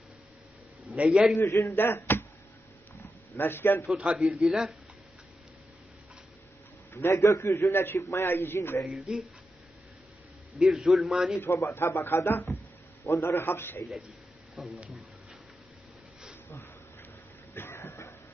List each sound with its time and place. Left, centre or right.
0.9 s a man's voice: centre
1.4 s a man's voice: left
3.3 s a man's voice: left
3.9 s speech: centre
6.9 s a man's voice: left
8.9 s speech: centre
10.6 s a man's voice: centre
11.3 s a man's voice: left
14.6 s speech: centre
17.5 s a sound: left